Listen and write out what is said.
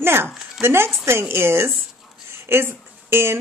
Now, the next thing is in